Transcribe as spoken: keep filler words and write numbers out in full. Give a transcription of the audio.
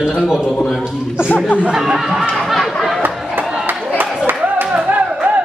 Nataka watu wako na akili. Sielewi.